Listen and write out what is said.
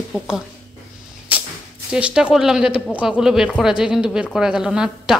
পোকা। চেষ্টা করলাম যাতে পোকাগুলো বের করা যায়, কিন্তু বের করা গেল না।